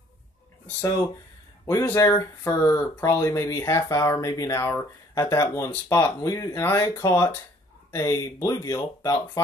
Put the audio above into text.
So we was there for probably maybe half hour, maybe an hour at that one spot. And I caught a bluegill about